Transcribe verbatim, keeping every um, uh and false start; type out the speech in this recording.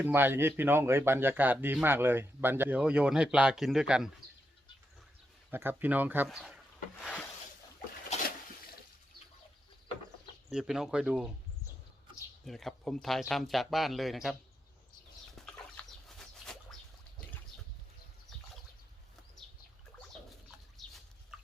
ขึ้นมาอย่างนี้พี่น้องเอ๋ยบรรยากาศดีมากเลยบรรยาเดี๋ยวโยนให้ปลากินด้วยกัน นะครับ พี่น้องครับ เดี๋ยวพี่น้องคอยดู นี่นะครับ ผมถ่ายทำจากบ้านเลยนะครับ